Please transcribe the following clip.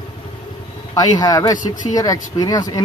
I have a 6-year experience in